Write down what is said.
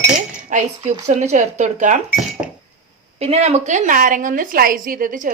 Ice cubes ഒന്ന് ചേർത്ത് കൊടുക്കാം. പിന്നെ നമുക്ക് നാരങ്ങ ഒന്ന് സ്ലൈസ് ചെയ്തത്.